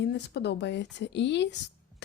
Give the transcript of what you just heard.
Не сподобається. І